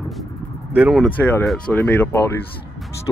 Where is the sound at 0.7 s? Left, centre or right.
Centre.